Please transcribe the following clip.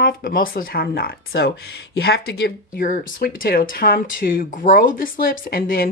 Off, but most of the time not. So you have to give your sweet potato time to grow the slips and then